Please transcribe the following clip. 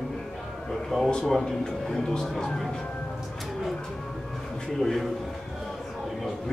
But I also want him to bring those cars back. I'm sure you're hearing me. You must bring.